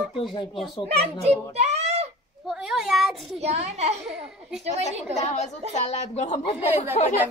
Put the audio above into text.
Közénk van szokva, nem. Megcsípte! Jó jár! Jaj, ne! Csak egy Ezek után, ha az utcán lát galambot, Nézd meg, hogy nem.